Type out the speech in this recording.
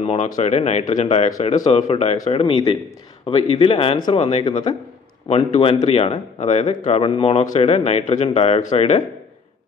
Monoxide, nitrogen dioxide, sulphur dioxide, methane. അപ്പോൾ ഇതിൽ answer വന്നേക്കുന്നത് 1, 2 ആൻഡ് 3 ആണ്. അതായത് carbon monoxide, nitrogen dioxide,